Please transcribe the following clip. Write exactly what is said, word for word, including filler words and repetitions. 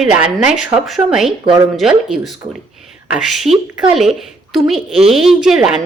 রান্নায় সবসময় গরম জল ইউজ করি। আর শীতকালে তুমি এই যে রান্না।